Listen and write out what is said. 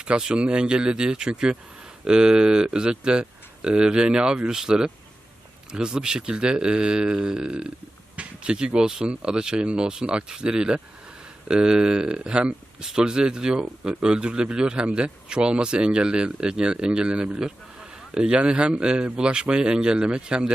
Replikasyonunu engellediği, çünkü özellikle RNA virüsleri hızlı bir şekilde kekik olsun, adaçayının olsun aktifleriyle hem sitolize ediliyor, öldürülebiliyor hem de çoğalması engellenebiliyor. Yani hem bulaşmayı engellemek hem de